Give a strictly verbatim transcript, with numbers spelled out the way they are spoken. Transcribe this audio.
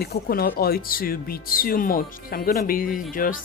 The coconut oil to be too much, so I'm gonna be just.